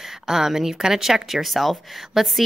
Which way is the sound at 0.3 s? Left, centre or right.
Centre.